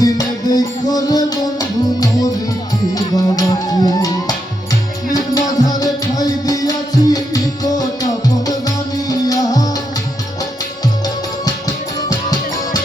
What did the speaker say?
দিনে দেখো রে বন্ধু মরি কি বাবাজি, মাঝারে ঠাই দিয়াছি নিকট আপন জানিয়া।